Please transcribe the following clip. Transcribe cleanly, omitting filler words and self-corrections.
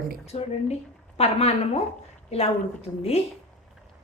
చూడండి, పరమాన్నము ఇలా ఉడుకుతుంది.